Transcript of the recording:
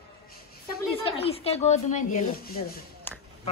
इसके गोद में दे।